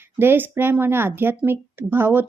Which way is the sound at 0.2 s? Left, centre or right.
Right.